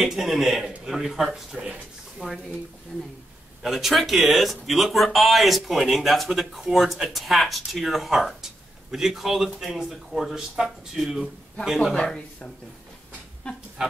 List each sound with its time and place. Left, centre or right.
0.0 s speech: centre
3.6 s speech: centre
11.9 s speech: centre
13.4 s a sound: centre